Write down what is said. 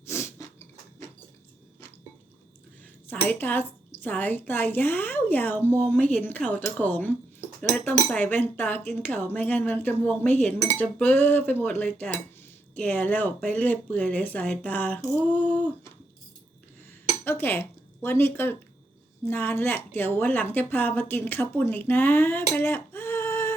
สายตายาวยาวมองไม่เห็นเข่าเจ้าของเลยต้องใส่แว่นตากินข้าวไม่งั้นมันจะมองไม่เห็นมันจะเบลอไปหมดเลยจ้ะแก่แล้วไปเรื่อยเปื่อยเลยสายตาโอ้ โอเค วันนี้ก็ นานแหละ เดี๋ยววันหลังจะพามากินข้าวปุ้นอีกนะ ไปแล้ว